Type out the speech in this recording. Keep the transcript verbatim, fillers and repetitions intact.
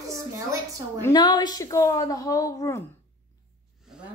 Smell it so when No, it should go on the whole room.